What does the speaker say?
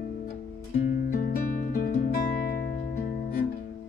(no speech)